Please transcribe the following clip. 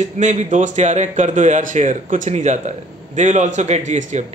जितने भी दोस्त यार हैं कर दो यार शेयर, कुछ नहीं जाता है। They will also get GST update.